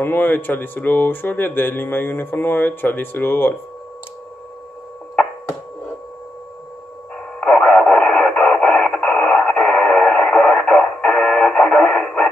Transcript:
9 Charlie Zulu Juliet de Lima Uniform 9 Charlie Zulu Golf. Ok, puede ser todo, puede ser todo. Sí, correcto. Sí, también.